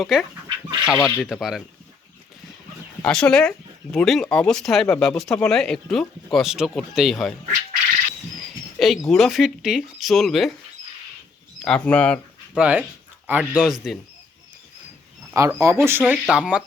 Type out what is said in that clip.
ওকে খাবার দিতে পারেন। আসলে ব্রুডিং অবস্থায় বা ব্যবস্থাপনায় একটু কষ্ট করতেই হয়। এই গুঁড়া ফিডটি চলবে আপনার প্রায় 8-10 দিন। আর অবশ্যই তাপমাত্রা।